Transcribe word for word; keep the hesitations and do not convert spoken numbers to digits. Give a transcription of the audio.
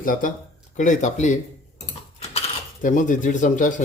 आता कढई तापली, त्यामध्ये दीड चमचा.